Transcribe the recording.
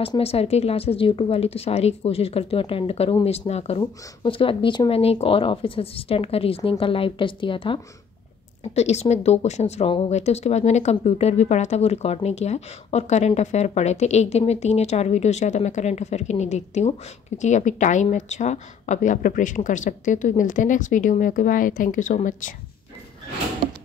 मैं सर की classes YouTube वाली तो सारी कोशिश करती हूँ अटेंड करूँ, मिस ना करूँ। उसके बाद बीच में मैंने एक और ऑफिस असिस्टेंट का रीजनिंग का लाइव टेस्ट दिया था, तो इसमें 2 क्वेश्चंस रॉन्ग हो गए थे। उसके बाद मैंने कंप्यूटर भी पढ़ा था, वो रिकॉर्ड नहीं किया है, और करंट अफेयर पढ़े थे। एक दिन में 3 या 4 वीडियोस ज़्यादा मैं करंट अफेयर की नहीं देखती हूँ, क्योंकि अभी टाइम अच्छा, अभी आप प्रिपरेशन कर सकते हो। तो मिलते हैं नेक्स्ट वीडियो में। Okay bye, thank you so much.